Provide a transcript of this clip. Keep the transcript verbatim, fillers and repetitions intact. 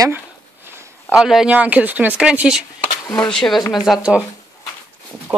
Ale nie mam kiedy w sumie skręcić. Może się wezmę za to.